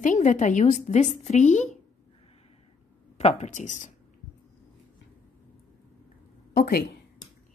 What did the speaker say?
Think that I used these three properties. Okay.